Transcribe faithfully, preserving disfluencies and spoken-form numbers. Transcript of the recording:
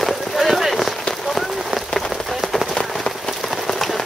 זה יבש.